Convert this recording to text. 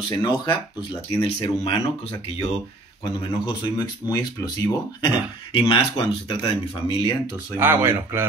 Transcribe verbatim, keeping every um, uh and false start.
Se enoja, pues la tiene el ser humano, cosa que yo cuando me enojo soy muy, muy explosivo, y más cuando se trata de mi familia, entonces soy muy, Ah, bueno, claro.